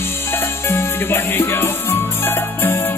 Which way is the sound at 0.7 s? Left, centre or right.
Left.